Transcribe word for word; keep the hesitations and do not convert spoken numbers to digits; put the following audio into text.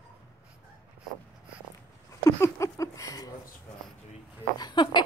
He loves scones. Are you kidding?